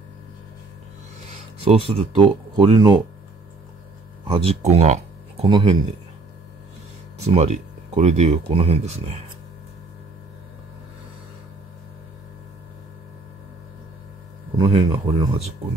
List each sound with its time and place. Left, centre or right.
1.6 s speech: right
4.3 s speech: right
7.2 s speech: right
14.6 s speech: centre